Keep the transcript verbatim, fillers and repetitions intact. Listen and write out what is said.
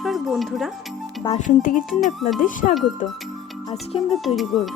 নমস্কার বন্ধুরা, বাসন্তী কিচেনে আপনাদের স্বাগত। আজকে আমরা তৈরি করব।